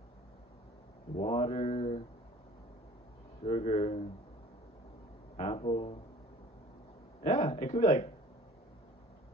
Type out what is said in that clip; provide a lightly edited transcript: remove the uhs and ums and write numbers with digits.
Water, sugar, apple. Yeah, it could be like.